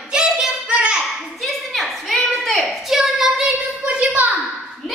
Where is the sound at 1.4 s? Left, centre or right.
Centre.